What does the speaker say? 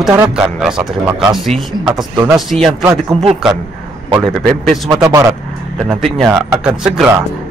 Utarakan rasa terima kasih atas donasi yang telah dikumpulkan oleh BPMP Sumatera Barat dan nantinya akan segera